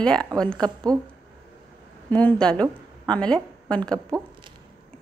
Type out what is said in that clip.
ಆಮೇಲೆ 1 ಕಪ್ಪು ಮೂಂಗ್ ದಾಲು, ಆಮೇಲೆ 1 ಕಪ್ಪು.